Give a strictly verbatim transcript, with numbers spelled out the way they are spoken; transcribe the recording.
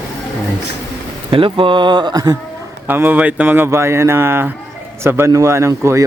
Nice. Hello po. Ang mabait na mga bayan na sa Banwa ng Cuyo.